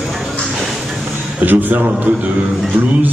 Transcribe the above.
Je vais vous faire un peu de blues.